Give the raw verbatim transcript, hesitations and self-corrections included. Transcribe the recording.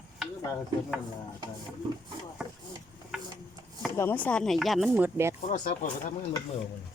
ซื้อบาทเสียเงินล่ะ สิบอกมาซาดให้ย่านมันหมดแบต โทรศัพท์ข่อยก็ทำงานหมดมื้อมื้อนี้